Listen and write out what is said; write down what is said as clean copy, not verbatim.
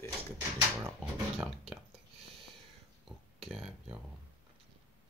Det ska tydligen vara avkalkat. Och ja.